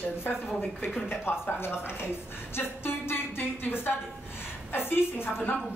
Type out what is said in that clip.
First of all, they couldn't get past that, and then I was like, okay, just do the study. A few things happened. Number